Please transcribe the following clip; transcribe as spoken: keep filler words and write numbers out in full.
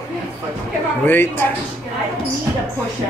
Wait. I don't need a push.